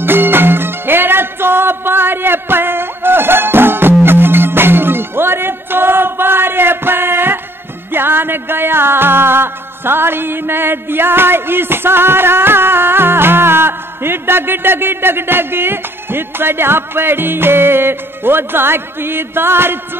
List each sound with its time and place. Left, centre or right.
0.0 s music: right